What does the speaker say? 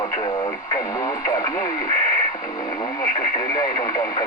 Как бы вот так. Ну и немножко стреляет он там, как.